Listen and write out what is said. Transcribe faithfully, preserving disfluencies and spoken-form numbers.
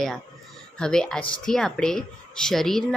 હવે આજથી આપણે શરીરના.